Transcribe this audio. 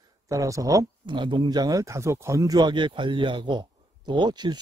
따라서 농장을 다소 건조하게 관리하고 또